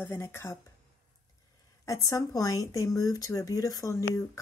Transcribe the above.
In a cup. At some point, they moved to a beautiful new